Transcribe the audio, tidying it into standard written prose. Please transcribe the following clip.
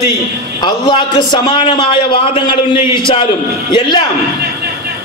അള്ളാഹ്ക്ക് സമാനമായ വാദങ്ങൾ ഉന്നയിച്ചാലും എല്ലാം.